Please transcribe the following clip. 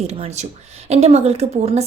തീരുമാനിച്ചു. എന്റെ മകൾക്ക് പൂർണ്ണ.